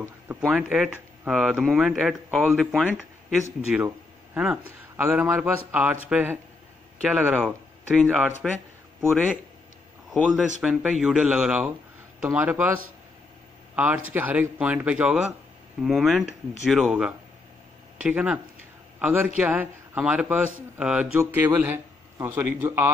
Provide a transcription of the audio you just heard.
The point at the moment at all the point is zero, है ना। अगर हमारे पास आर्च पे है क्या लग रहा हो, 3 इंच आर्च पे पूरे whole the span पे यूडीएल लग रहा हो, तो हमारे पास आर्च के हर एक पॉइंट पे क्या होगा, मोमेंट जीरो होगा, ठीक है ना। अगर क्या है हमारे पास जो केबल है, सॉरी जो।